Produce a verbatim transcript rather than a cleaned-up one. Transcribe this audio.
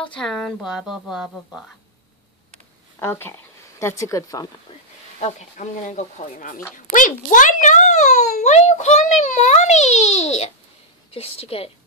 Town, blah, blah, blah, blah, blah. Okay, that's a good phone number. Okay, I'm gonna go call your mommy. Wait, what? No! Why are you calling my mommy? Just to get